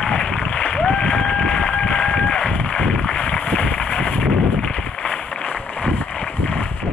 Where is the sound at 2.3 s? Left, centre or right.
Left.